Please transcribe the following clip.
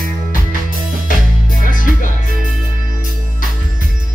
That's you guys.